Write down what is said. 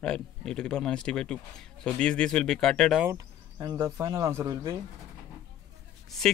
Right? E to the power minus t by 2. So this will be cutted out and the final answer will be 6.